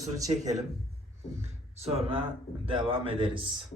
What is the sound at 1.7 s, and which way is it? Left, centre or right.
A man's voice, centre.